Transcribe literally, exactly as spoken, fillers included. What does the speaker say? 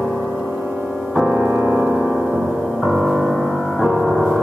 (no speech)